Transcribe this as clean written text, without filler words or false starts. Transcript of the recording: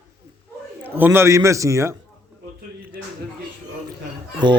Onlar yemezsin ya. Otur ye Deniz, hadi geç al bir tane. O.